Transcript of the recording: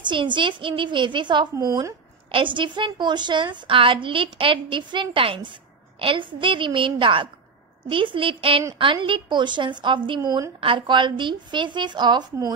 Changes in the phases of moon as different portions are lit at different times, else they remain dark. These lit and unlit portions of the moon are called the phases of moon.